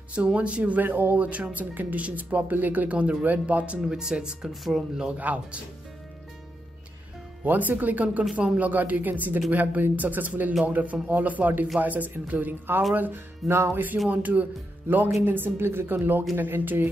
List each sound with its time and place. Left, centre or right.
0.1 s speech: right
0.8 s a woman's voice: right
1.1 s speech: right; by 5.1 s centre
5.1 s speech: right
7.4 s a woman's voice: right
13.5 s music: right
14.0 s a woman's voice: right